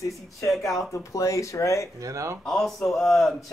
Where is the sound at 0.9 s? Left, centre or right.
Left.